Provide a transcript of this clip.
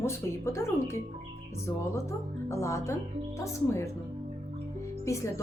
Свої подарунки – золото, ладан та смирну. Після